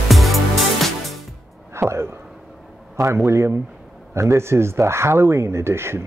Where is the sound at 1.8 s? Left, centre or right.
Right.